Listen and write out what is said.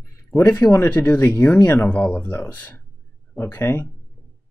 What if you wanted to do the union of all of those? Okay.